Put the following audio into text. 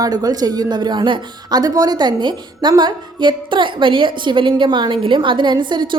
ചെയ്യുന്നവരുമാണ്. അതുപോലെ തന്നെ നമ്മൾ എത്ര വലിയ ശിവലിംഗമാണെങ്കിലും അതിനനുസരിച്ചുള്ള